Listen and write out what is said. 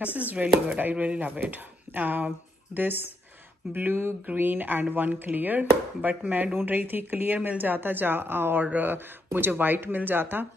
This is really good, I really love it. This blue, green and one clear, but मैं ढूंढ रही थी clear मिल जाता जा और मुझे वाइट मिल जाता।